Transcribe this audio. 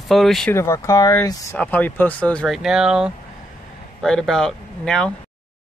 Photo shoot of our cars. I'll probably post those right now, right about now.